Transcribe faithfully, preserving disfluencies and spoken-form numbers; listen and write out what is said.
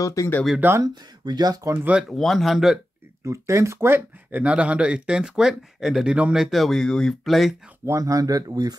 Thing that we've done, we just convert one hundred to ten squared, another hundred is ten squared, and the denominator we replace one hundred with.